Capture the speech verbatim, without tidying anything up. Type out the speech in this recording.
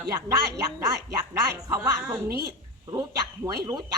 อยากได้อยากได้ อยากได้เขาว่าตรงนี้ รู้จักหวยรู้จัก